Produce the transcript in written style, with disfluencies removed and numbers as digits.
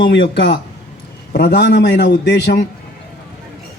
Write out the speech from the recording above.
యొక్క ప్రధానమైన ఉద్దేశం.